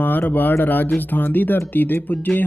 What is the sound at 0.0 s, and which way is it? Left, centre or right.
Speech, left.